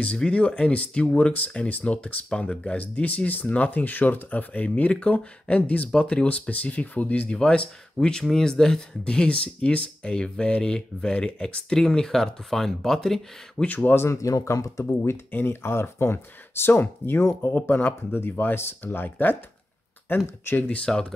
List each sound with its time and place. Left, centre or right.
0.0 s speech: centre
13.7 s speech: left
14.0 s speech: left
14.9 s speech: left
20.6 s speech: centre